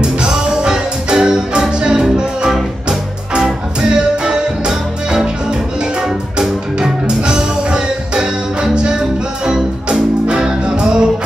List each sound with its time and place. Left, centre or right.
0.0 s music: centre